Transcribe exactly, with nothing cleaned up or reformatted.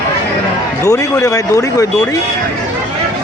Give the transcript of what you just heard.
দড়ি করে ভাই, দড়ি কই দড়ি?